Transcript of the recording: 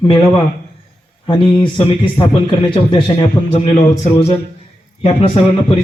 मेळावा आणि समिती स्थापन करण्याच्या उद्देशाने आपण जमलेलो आहोत सर्वजण. हे आपणा सर्वांना.